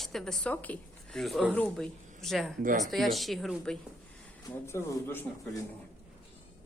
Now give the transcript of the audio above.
Бачите, високий, Вже грубий, вже настоящий грубий. Оце воздушне вкорінення.